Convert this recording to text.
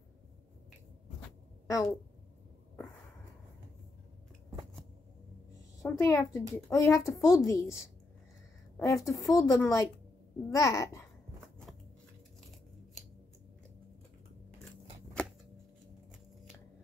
Oh. Something you have to do. Oh, you have to fold these. I have to fold them like that.